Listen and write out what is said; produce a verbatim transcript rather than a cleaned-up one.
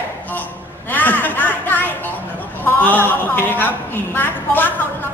พอ ได้ได้ได้ พร้อมแล้ว พร้อม อ๋อโอเคครับอืม มาเพราะว่าเขา